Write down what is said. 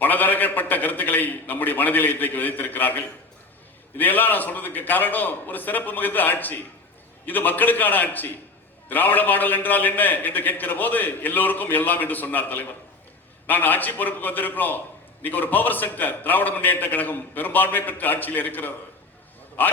பலதரப்பட்ட கருத்துக்களை நம்முடைய மனதில் இன்றைக்கு விதைத்திருக்கிறார்கள். இதையெல்லாம் நான் சொல்றதுக்கு காரணம், ஒரு சிறப்பு மிகுந்த ஆட்சி, இது மக்களுக்கான ஆட்சி. திராவிட மாடல் என்றால் என்ன என்று கேட்கிற போது எல்லோருக்கும் எல்லாம் என்று சொன்னார் தலைவர். நான் ஆட்சி பொறுப்புக்கு வந்திருக்கிறோம். இன்னைக்கு ஒரு பவர் சென்டர் திராவிட முன்னேற்ற கழகம் பெரும்பான்மை பெற்ற ஆட்சியில் இருக்கிறது.